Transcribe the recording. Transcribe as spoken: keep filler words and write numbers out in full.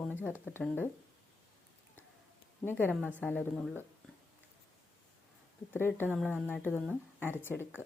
ചേർത്തിട്ടുണ്ട്. പിന്നെ ഗരം മസാല ഒരു നുള്ള്. ഇത്രയും ഇട്ട് നമ്മൾ നന്നായിട്ട് ഇതൊന്ന് അരച്ചെടുക്കുക.